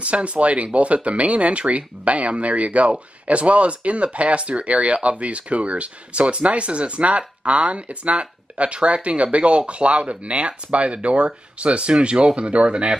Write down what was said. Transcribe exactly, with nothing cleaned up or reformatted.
Sense lighting both at the main entry, bam, there you go, as well as in the pass-through area of these Cougars. So what's nice is it's not on, it's not attracting a big old cloud of gnats by the door, so as soon as you open the door, the gnats